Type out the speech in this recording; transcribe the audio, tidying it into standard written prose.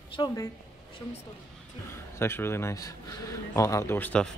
Show them, babe. Show me stuff. It's actually really nice. All outdoor stuff.